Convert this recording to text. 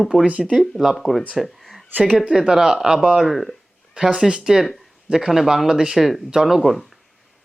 পরিচিতি লাভ করেছে। সেক্ষেত্রে তারা আবার ফ্যাসিস্টের, যেখানে বাংলাদেশের জনগণ।